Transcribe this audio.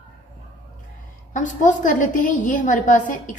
हम सपोज कर लेते हैं ये हमारे पास है।